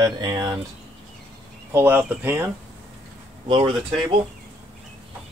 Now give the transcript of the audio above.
And pull out the pan, lower the table.